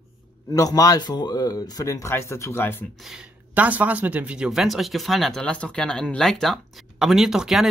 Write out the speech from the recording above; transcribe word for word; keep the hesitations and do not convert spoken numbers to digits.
nochmal für, äh, für den Preis dazu greifen. Das war's mit dem Video. Wenn es euch gefallen hat, dann lasst doch gerne einen Like da. Abonniert doch gerne.